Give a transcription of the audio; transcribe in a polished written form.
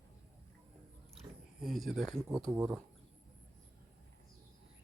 এই যে দেখেন কত বড়।